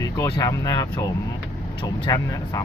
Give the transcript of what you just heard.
วีโก้แชมป์นะครับโฉมแชมป์นะ